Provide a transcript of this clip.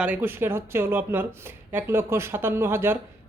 আর 21 carat হচ্ছে হলো আপনার 1,57,000।